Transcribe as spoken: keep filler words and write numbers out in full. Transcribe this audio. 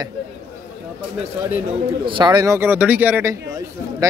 में साढ़े नौ किलो। साढ़े नौ किलो। धड़ी क्या रेट है?